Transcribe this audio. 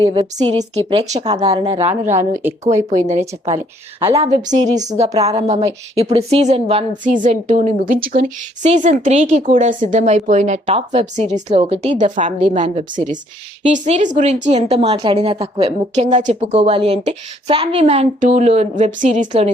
Web series కి ప్రేక్షకాదరణ రాను రాను ఎక్కువైపోయిందనే చెప్పాలి. అలా వెబ్ సిరీస్ గా ప్రారంభమై ఇప్పుడు సీజన్ 1, సీజన్ 2ని ముగించుకొని సీజన్ 3కి కూడా సిద్ధమైపోయిన top web series లో ఒకటి the family man web series. ఈ సిరీస్ గురించి ఎంత మాట్లాడినా తక్కువే. ముఖ్యంగా చెప్పుకోవాలి అంటే ఫ్యామిలీ మ్యాన్ 2లో వెబ్ సిరీస్ లోని